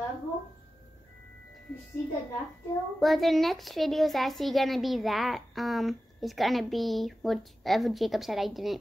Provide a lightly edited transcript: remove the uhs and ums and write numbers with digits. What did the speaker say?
Level. You see the Nocto? Well, the next video is actually gonna be that. It's gonna be whatever Jacob said I didn't.